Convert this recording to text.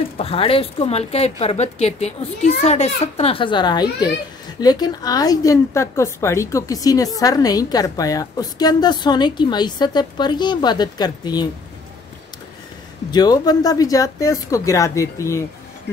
पहाड़ है उसको मलका पर्वत कहते हैं, उसकी 17,500 हाइट है, लेकिन आज दिन तक उस पहाड़ी को किसी ने सर नहीं कर पाया। उसके अंदर सोने की मईशत है, परियां इबादत करती हैं, जो बंदा भी जाते हैं उसको गिरा देती हैं।